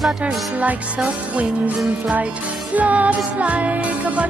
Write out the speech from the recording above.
Flutters like soft wings in flight. Love is like a